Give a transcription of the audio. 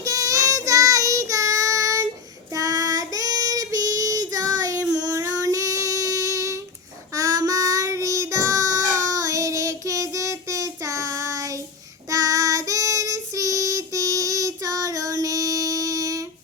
গেয়ে যাই গান তাদের বিজয় মরণে, আমার হৃদয় রেখে যেতে চাই তাদের স্মৃতি চরণে।